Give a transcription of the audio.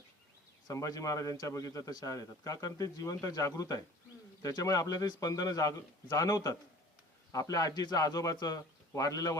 संभाजी महाराजांच्या बघितलं तर शहारे येतात. का? कारण ते जिवंत जागृत आहे. त्याच्यामुळे आपल्या ते स्पंदनं जाणवतात. आपल्या आजीचं, आजोबाचं, वारलेल्या.